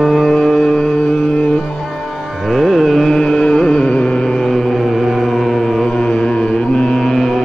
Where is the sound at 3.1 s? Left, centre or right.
Centre.